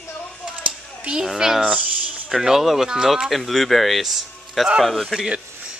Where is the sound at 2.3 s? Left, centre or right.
Centre.